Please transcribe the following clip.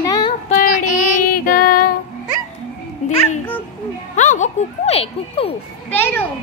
पड़ेगा। हाँ वो कुकू है, कुकू।